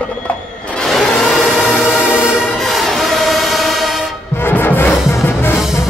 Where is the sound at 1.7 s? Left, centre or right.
Left.